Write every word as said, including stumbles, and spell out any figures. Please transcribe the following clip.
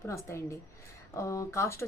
వస్తాయండి. కాస్ట్.